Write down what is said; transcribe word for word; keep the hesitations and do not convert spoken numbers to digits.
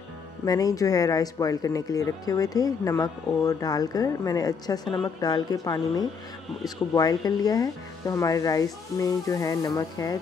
मैंने जो है राइस बॉईल करने के लिए रखे हुए थे, नमक और डालकर मैंने अच्छा सा नमक डाल के पानी में इसको बॉईल कर लिया है। तो हमारे राइस में जो है नमक है।